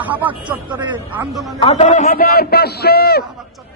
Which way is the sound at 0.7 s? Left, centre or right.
Centre.